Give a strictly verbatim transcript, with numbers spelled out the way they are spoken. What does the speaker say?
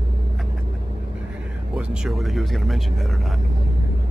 Wasn't sure whether he was gonna mention that or not.